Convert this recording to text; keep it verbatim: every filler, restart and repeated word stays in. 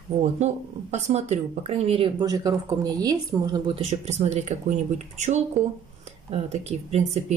Вот, ну, посмотрю. По крайней мере, божья коровка у меня есть. Можно будет еще присмотреть какую-нибудь пчелку. Такие, в принципе,